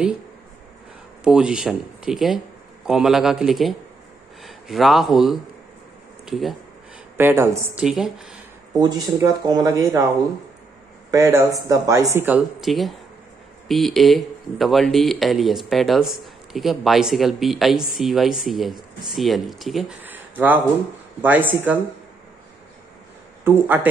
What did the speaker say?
Position, ठीक है, comma लगा के लिखें राहुल, ठीक है, पेडल्स, ठीक है, पोजीशन के बाद कॉमा लगे, राहुल pedals the bicycle, ठीक है, PADDLES pedals, ठीक है, bicycle BICYCLE, ठीक है, राहुल बाइसिकल टू।